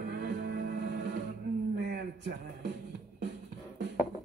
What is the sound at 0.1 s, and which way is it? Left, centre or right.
Music, right.